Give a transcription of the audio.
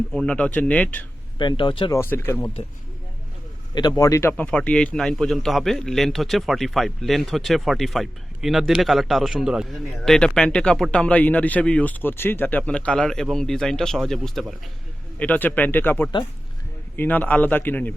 ওড়নাটা হচ্ছে নেট, প্যান্টটা হচ্ছে র সিল্কের মধ্যে। এটা বডিটা আপনার 48-9 পর্যন্ত হবে, লেন্থ হচ্ছে 45, লেন্থ হচ্ছে 45। ইনার দিলে কালারটা আরও সুন্দর আসবে। তো এটা প্যান্টের কাপড়টা আমরা ইনার হিসেবে ইউজ করছি, যাতে আপনারা কালার এবং ডিজাইনটা সহজে বুঝতে পারেন। এটা হচ্ছে প্যান্টের কাপড়টা, ইনার আলাদা কিনে নেবেন।